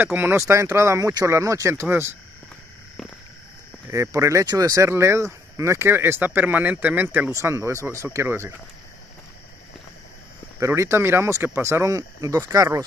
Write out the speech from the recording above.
Como no está entrada mucho la noche, entonces por el hecho de ser LED, no es que está permanentemente aluzando, eso quiero decir. Pero ahorita miramos que pasaron dos carros.